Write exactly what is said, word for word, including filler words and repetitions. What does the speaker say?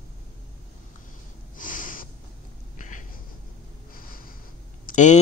And